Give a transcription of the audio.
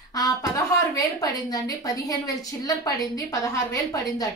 16,000 పడిందండి, 15,000 చిల్లర పడింది, 16,000 పడింది.